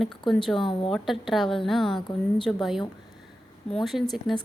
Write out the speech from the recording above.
எனக்கு கொஞ்சம் வாட்டர் ட்ராவல்னால் கொஞ்சம் பயம், மோஷன் சிக்னஸ்.